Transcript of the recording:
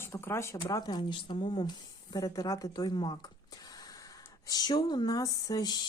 Краще брати, аніж самому перетирати той мак. Що у нас?